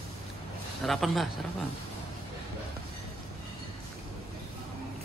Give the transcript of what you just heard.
Sarapan, Mbah, sarapan.